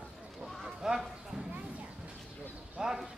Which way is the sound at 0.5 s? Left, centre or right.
Centre.